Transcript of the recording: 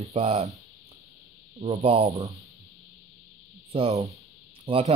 Revolver. So a lot of times.